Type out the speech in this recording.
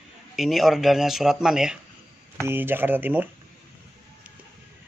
Ini ordernya Suratman ya, di Jakarta Timur.